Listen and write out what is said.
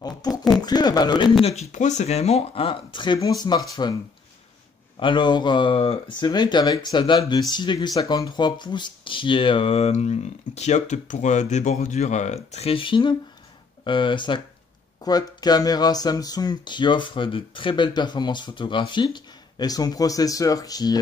Alors pour conclure, eh ben, le Redmi Note 8 Pro, c'est vraiment un très bon smartphone. Alors, c'est vrai qu'avec sa dalle de 6,53 pouces qui opte pour des bordures très fines, sa quad caméra Samsung qui offre de très belles performances photographiques et son processeur qui